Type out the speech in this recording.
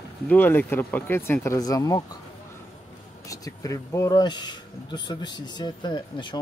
Ду электропакет, центрозамок, щитик прибораш 233 нишон.